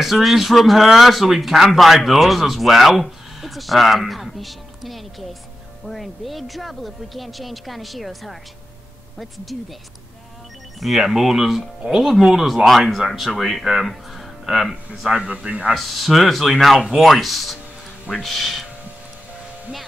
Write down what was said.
Accessories from her, so we can buy those as well. It's a shifting cognition. In any case, we're in big trouble if we can't change Kaneshiro's heart. Let's do this. Yeah, Mona's, all of Mona's lines actually, inside the thing are certainly now voiced, which... Now